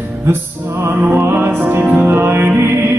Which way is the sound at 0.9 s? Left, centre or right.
Right.